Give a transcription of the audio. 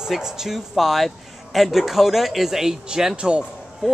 625, and Dakota is a gentle